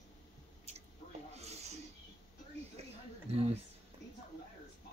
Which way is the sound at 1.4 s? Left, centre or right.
Right.